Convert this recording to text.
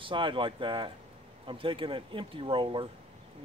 Side like that, I'm taking an empty roller.